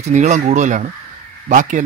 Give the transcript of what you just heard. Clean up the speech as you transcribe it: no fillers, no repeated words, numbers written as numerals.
നീളം കൂടുതലാണ്. ബാക്കി.